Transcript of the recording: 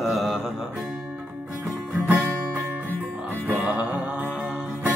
Abbaa.